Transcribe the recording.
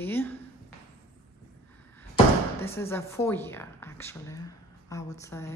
This is a foyer, actually, I would say.